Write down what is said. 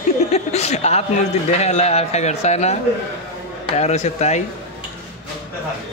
হাত মুখ দিয়ে দেখালা আর খাইবার চায় না, আর হচ্ছে তাই।